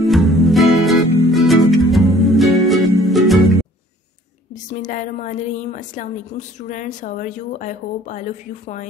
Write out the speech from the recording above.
Bismillahirrahmanirrahim. Assalamu alaikum students, how are you? I hope all of you fine.